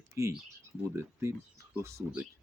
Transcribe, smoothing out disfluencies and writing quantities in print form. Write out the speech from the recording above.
Який буде тим, хто судить.